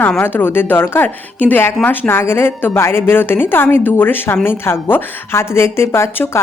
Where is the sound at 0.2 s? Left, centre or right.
Left.